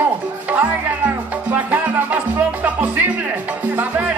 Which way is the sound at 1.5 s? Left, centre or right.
Right.